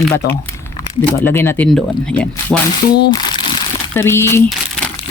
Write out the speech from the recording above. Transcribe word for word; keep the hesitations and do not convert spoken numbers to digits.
Ba to? Dito, lagay natin doon. Ayan. one, two, three,